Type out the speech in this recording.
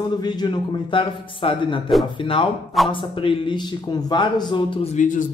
Do vídeo, no comentário fixado e na tela final, a nossa playlist com vários outros vídeos.